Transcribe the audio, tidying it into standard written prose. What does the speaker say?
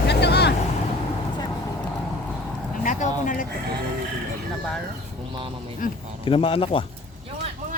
Nato ah. Ang nakaw ko na lato. Navarro. Kung mama may Tinamaan ako ah. Yung mga.